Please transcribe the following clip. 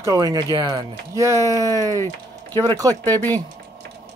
Going again. Yay! Give it a click, baby.